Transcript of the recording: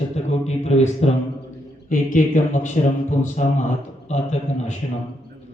शतकोटी प्रविस्तरम एकेकम अक्षरम पुंसा पातकनाशनम.